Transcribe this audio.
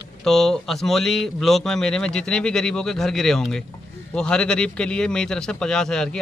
तो असमोली ब्लॉक में मेरे में जितने भी गरीबों के घर गिरे होंगे वो हर गरीब के लिए मेरी तरफ से 50,000 की।